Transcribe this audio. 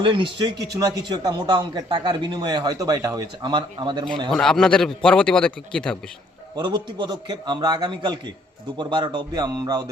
নিশ্চয়ই কিছু না কিছু একটা মোটা অঙ্কের টাকার বিনিময়ে হয়তো বা এটা হয়েছে, আমাদের মনে হয়। এখন আপনাদের পরবর্তী পদক্ষেপ কী থাকবে? পরবর্তী পদক্ষেপ আমরা আগামীকালকে দুপুর 12টা অবধি আমরা ওদের।